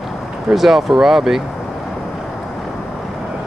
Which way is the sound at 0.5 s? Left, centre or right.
Centre.